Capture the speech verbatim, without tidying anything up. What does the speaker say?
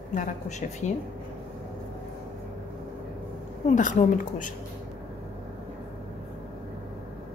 راكو شايفين، وندخلوهم الكوشة.